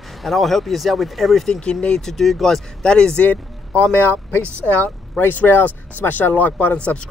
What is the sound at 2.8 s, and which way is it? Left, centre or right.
Speech, centre.